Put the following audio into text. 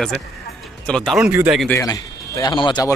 আছে, চলো, দারুণ ভিউ দেয় কিন্তু এখানে। তো এখন আমরা যাবো।